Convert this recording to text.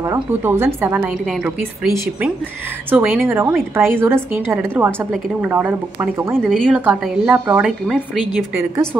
வரும். 2799 rupees free shipping. So வேணுங்கிறவங்க இது ப்ரைஸோட ஸ்க்ரீன்ஷாட் எடுத்துகிட்டு வாட்ஸ்அப்பில் கேட்டு உங்களோட ஆர்டர் புக் பண்ணிக்கோங்க. இந்த வீடியோவில் காட்டுற எல்லா ப்ராடக்ட்டுமே ஃப்ரீ கிஃப்ட் இருக்குது. ஸோ.